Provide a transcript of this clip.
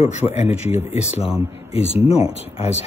Spiritual energy of Islam is not, as